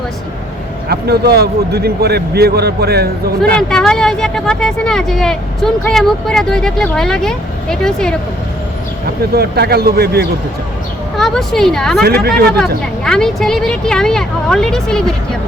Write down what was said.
ভালোবাসি। আপনিও তো দুদিন পরে বিয়ে করার পরে যখন শুনেন, তাহলে ওই যে একটা কথা আছে না যে চুন খাইয়া মুখ করে দই দেখলে ভয় লাগে, এটা হচ্ছে এরকম। আপনি তো টাকার লোভে বিয়ে করতে চান। অবশ্যই না, আমার টাকার অভাব Celebrity হতে চান। নাই। আমি সেলিব্রিটি, আমি অলরেডি সেলিব্রিটি আমি।